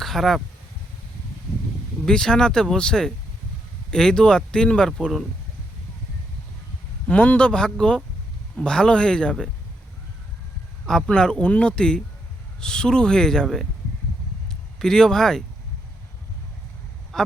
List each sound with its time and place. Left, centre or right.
0.0 s speech: centre
2.0 s speech: centre
7.1 s speech: centre
10.8 s a man's voice: centre
17.1 s quack: centre